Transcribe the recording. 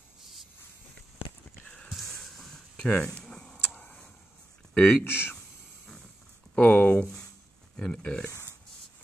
Okay. H, O, and A.